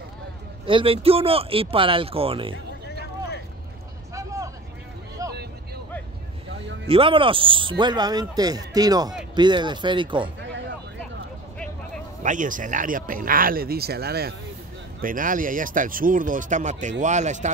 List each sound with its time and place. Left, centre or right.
0.7 s speech: right
2.5 s vehicle: left
4.1 s vehicle: centre
6.9 s speech: right
12.2 s speech: right